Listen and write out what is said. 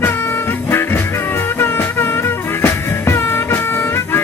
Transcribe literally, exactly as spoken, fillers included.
(no speech)